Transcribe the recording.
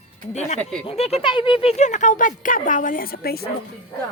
Hindi kita ibibidyo, nakaubad ka. Bawal yan sa Facebook.